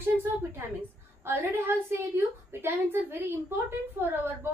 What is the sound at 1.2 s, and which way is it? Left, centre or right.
A woman's voice, right.